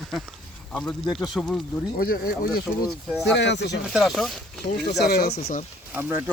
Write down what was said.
আমরা যদি একটা সবুজ ধরি, ওই যে সবুজ চেরাই আছে। আসো, সবুজটা চেরাই আছে স্যার। আমরা একটা।